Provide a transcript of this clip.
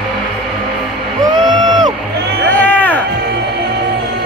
Woo! Yeah!